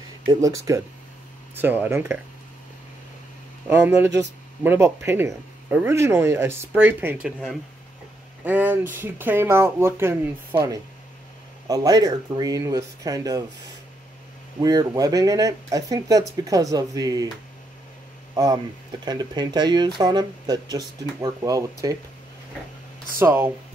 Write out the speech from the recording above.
It looks good. So I don't care. Then I just went about painting him. Originally, I spray painted him, and he came out looking funny. A lighter green with kind of weird webbing in it. I think that's because of the kind of paint I used on him that just didn't work well with tape. So